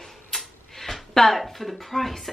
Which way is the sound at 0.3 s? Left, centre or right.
Centre.